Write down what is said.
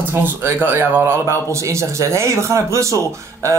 We hadden allebei op onze Insta gezet. Hey, we gaan naar Brussel.